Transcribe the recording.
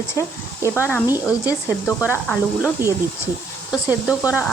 এবার আমি ওই যে সেদ্ধ করা আলুগুলো দিয়ে দিচ্ছি। তো সেদ্ধ করা।